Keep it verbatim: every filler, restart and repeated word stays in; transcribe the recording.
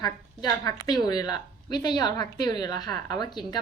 ผักยอดผักติ้วนี่ล่ะมีแต่ยอดผักติ้วนี่ล่ะค่ะ เอามากินกับ